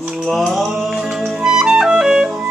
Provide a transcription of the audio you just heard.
Love.